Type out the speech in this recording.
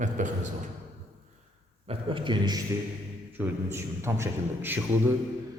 Mətbəximiz var. Mətbəx genişdir. Gördüyünüz kimi tam şəkildə işıqlıdır.